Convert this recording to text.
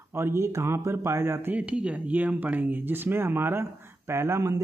और ये कहाँ पर पाए जाते हैं, ठीक है, ये हम पढ़ेंगे। जिसमें हमारा पहला मंदिर।